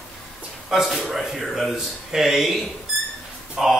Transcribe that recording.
Let's do it right here. That is hey.